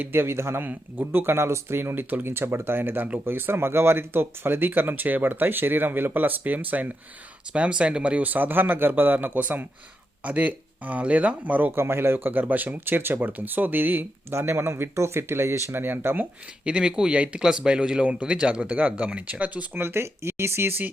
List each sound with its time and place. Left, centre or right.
0.0 s speech: right
16.6 s speech: centre
19.8 s speech: right